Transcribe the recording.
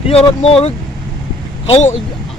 ที่รถโม่หรือ เขา